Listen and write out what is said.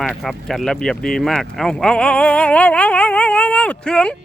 มากครับจัดระเบียบดีมาก เอาเอาเอาเอาเอาเอาเอาเอาเอาเอาถึง